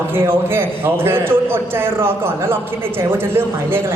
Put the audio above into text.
โอเค โอเค โอเค เดี๋ยวจูนอดใจรอก่อนแล้วลองคิดในใจว่าจะเลือกหมายเลขอะไร。